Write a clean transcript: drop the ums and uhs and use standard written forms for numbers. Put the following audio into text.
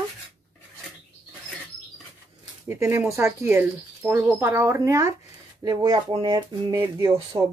Y tenemos aquí el polvo para hornear. Le voy a poner medio.